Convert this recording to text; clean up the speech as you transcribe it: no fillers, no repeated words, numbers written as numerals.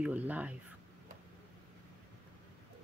Your life.